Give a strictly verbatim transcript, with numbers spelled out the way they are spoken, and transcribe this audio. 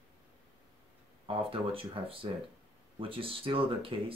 after what you have said, which is still the case.